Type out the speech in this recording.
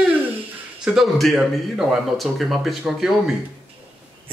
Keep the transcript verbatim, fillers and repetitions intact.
So don't D M me. You know I'm not talking. My bitch gonna kill me.